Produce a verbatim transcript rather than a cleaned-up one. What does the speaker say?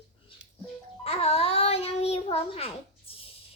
โอ้โหยังมีผมหาย